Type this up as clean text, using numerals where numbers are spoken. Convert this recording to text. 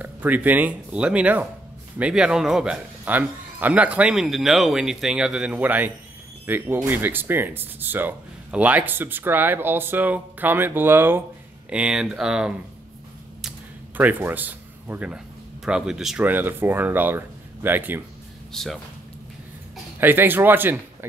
Pretty Penny, let me know. Maybe I don't know about it. I'm not claiming to know anything other than what we've experienced. So like, subscribe, also comment below, and pray for us. We're gonna probably destroy another $400 vacuum. So, hey, thanks for watching.